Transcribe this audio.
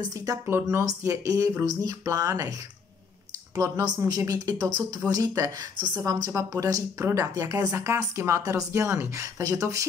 Ta plodnost je i v různých plánech. Plodnost může být i to, co tvoříte, co se vám třeba podaří prodat, jaké zakázky máte rozdělaný. Takže to všechno.